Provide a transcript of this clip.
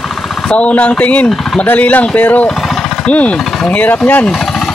Sa unang tingin, madali lang pero ang hirap niyan.